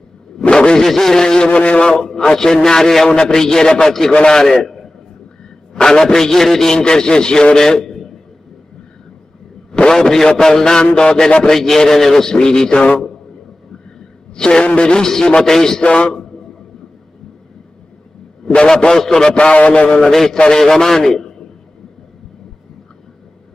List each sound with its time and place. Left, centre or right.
0.5 s a sound: left
0.7 s a man's voice: centre; by 2.0 s left
2.3 s a man's voice: centre
5.7 s a man's voice: centre
9.7 s a man's voice: centre
11.5 s a man's voice: centre
14.3 s a man's voice: centre
18.7 s a man's voice: centre
19.3 s a man's voice: left
20.0 s a man's voice: centre